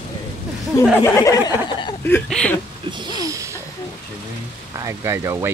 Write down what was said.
I gotta wait.